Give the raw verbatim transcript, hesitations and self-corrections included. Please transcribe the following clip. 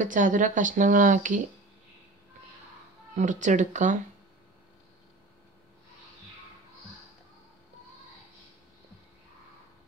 ചതുര കഷ്ണങ്ങളാക്കി മുറിച്ചെടുക്കാം.